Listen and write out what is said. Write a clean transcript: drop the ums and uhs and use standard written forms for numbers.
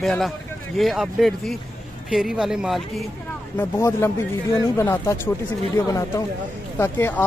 ये अपडेट थी फेरी वाले माल की। मैं बहुत लंबी वीडियो नहीं बनाता, छोटी सी वीडियो बनाता हूँ ताकि।